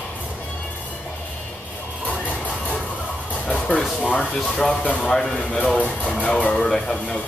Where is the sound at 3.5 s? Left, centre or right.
Centre.